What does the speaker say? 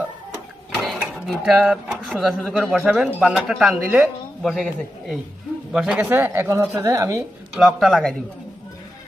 দুইটা সোজাসুজি করে বসাবেন, বান্নারটা টান দিলে বসে গেছে, এই বসে গেছে। এখন হচ্ছে যে আমি লকটা লাগাই দিব।